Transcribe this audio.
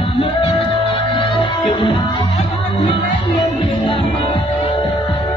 Tự hào.